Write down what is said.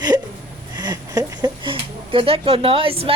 Kuda ko no, smile.